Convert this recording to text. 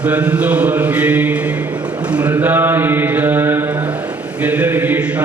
ബന്ധുവർഗേ മൃതായേജ ഗതിർയേഷാ.